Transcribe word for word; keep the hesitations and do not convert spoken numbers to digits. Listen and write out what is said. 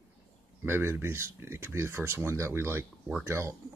Maybe it'd be, it could be the first one that we like work out.